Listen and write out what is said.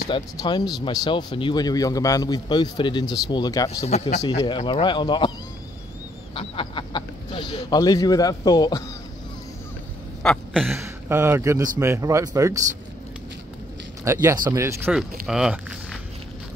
At times, myself and you when you were a younger man, we've both fitted into smaller gaps than we can see here. Am I right or not? I'll leave you with that thought. Oh, goodness me. Right, folks. Yes, I mean, it's true.